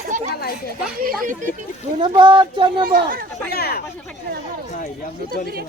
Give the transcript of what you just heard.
2 নম্বর, 4 নম্বর।